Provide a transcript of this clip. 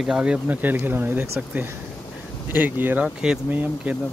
आगे अपने खेल खिलौने देख सकते हैं। एक ये रहा खेत में ही, हम खेत में।